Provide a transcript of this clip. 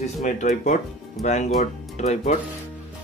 This is my tripod, Vanguard tripod.